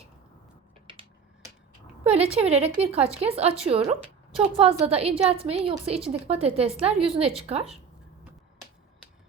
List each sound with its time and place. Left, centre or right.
2.1 s a woman's voice: right